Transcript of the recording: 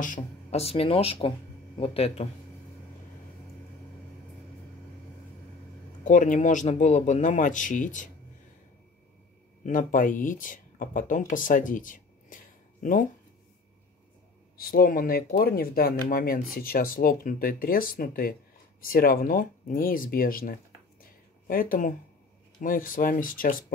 Нашу осьминожку, вот эту, корни можно было бы намочить, напоить, а потом посадить. Но сломанные корни в данный момент сейчас, лопнутые, треснутые, все равно неизбежны. Поэтому мы их с вами сейчас